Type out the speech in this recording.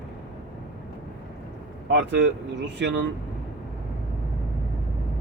Artı Rusya'nın